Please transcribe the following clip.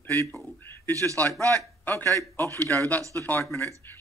people. He's just like, right, okay, off we go. That's the 5 minutes.